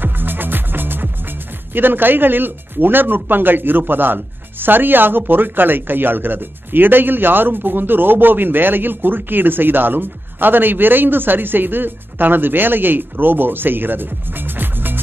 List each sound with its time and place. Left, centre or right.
0.0 s music: right
1.7 s speech: right